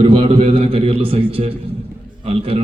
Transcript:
ഒരുപാട് വേദന കരിയറിൽ സഹിച്ച ആൾക്കാരാണ്.